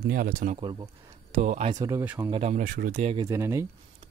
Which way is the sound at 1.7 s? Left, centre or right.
Centre.